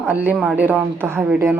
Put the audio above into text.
ಅಲ್ಲಿ ಮಾಡಿರೋಂತಹ ವಿಡಿಯೋ.